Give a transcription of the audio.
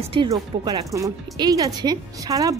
গাছটির রোগ পোকার আক্রমণ। এই গাছে সারা